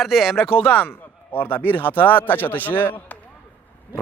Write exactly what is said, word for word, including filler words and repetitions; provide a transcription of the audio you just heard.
Emre Kol'dan. Orada bir hata, taç atışı.